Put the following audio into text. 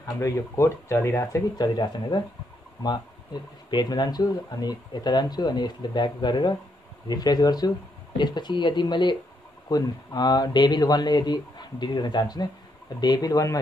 हाम्रो यो कोड चलिरहेछ कि चलिरहेको छैन त। म पेजमा जान्छु अनि यता जान्छु अनि यसले ब्याक गरेर रिफ्रेस गर्छु। त्यसपछि यदि मैले कुन डेभिल वानले यदि डिलिट गर्न चाहन्छु भने डेभिल वानमा।